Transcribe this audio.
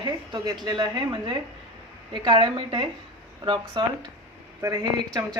आहे तो घेतलेला आहे, म्हणजे हे काळं मीठ आहे, रॉक सॉल्ट. तर हे 1 चमचा.